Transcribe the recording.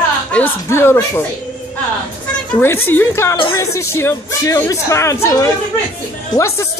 It's beautiful. Ritzy, you can call her Ritzy. She'll respond to it. What's the